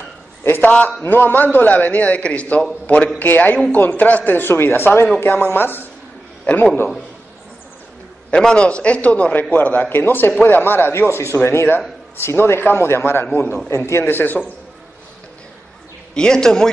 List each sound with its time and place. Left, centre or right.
0.6 s a man's voice: left
8.3 s a man's voice: centre; by 14.4 s left
16.2 s speech: centre